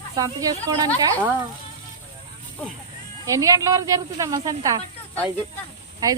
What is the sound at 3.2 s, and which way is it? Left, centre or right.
Speech, centre.